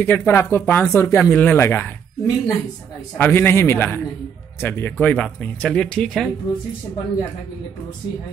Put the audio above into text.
पर आपको 500 रुपया मिलने लगा है? मिल नहीं सर, ऐसा अभी नहीं मिला है। नहीं। चलिए कोई बात नहीं, चलिए ठीक है। लेप्रोसी से बन गया था कि लेप्रोसी है।